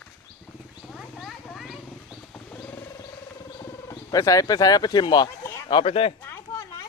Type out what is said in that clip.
ไปใส่ไปใส่เอาไปทิมบ่เอาไปเลย หลายพ่อหลาย